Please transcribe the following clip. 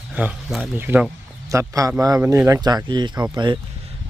เอาบาดนี้พี่น้องตัดภาพมาวันนี้หลังจากที่เข้าไป